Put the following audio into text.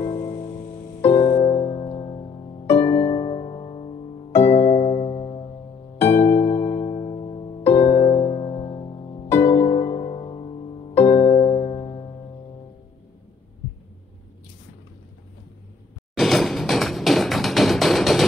(no speech)